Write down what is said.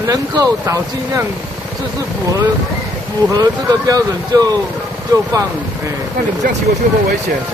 能够倒尽量就是符合这个标准就放。那你们这样骑过去会不会危险？